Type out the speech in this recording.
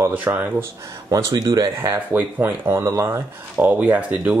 All the triangles. Once we do that halfway point on the line, all we have to do